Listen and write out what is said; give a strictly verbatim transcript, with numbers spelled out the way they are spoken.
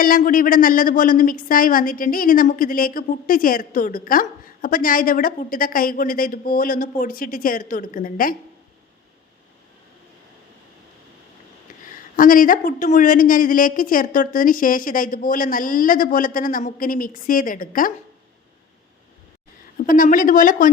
എല്ലാം കൂടി ഇവിടെ നല്ലതുപോലെ ഒന്ന് മിക്സായി വന്നിട്ടുണ്ട്. ഇനി നമുക്കിതിലേക്ക് പുട്ട് ചേർത്ത് കൊടുക്കാം. അപ്പോൾ ഞാൻ ഇതിവിടെ പുട്ടിത കൈ കൊണ്ട് ഇതാ ഇതുപോലെ ഒന്ന് പൊടിച്ചിട്ട് ചേർത്ത് കൊടുക്കുന്നുണ്ട്. അങ്ങനെ ഇതാ പുട്ട് മുഴുവനും ഞാൻ ഇതിലേക്ക് ചേർത്ത് കൊടുത്തതിന് ശേഷം ഇതാ ഇതുപോലെ നല്ലതുപോലെ തന്നെ നമുക്കിനി മിക്സ് ചെയ്തെടുക്കാം. അപ്പം നമ്മളിതുപോലെ